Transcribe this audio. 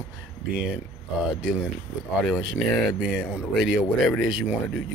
being dealing with audio engineering, being on the radio, whatever it is you want to do, you